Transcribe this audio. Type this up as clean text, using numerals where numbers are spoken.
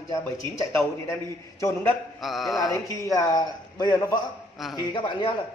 79 chạy tàu thì đem đi chôn xuống đất. Thế là đến khi là bây giờ nó vỡ thì các bạn nhớ là.